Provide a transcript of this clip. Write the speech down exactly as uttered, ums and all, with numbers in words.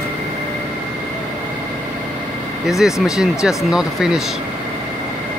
Is this machine just not finished?